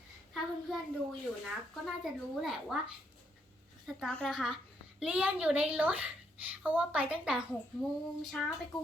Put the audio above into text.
ถ้าเพื่อนๆดูอยู่นะ ก็น่าจะรู้แหละว่าสต็อกนะคะ เรียนอยู่ในรถ เพราะว่าไปตั้งแต่6 โมงเช้าไปกรุง